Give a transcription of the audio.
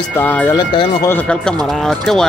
Está, ya le cayeron los juegos acá al camarada. Qué bueno.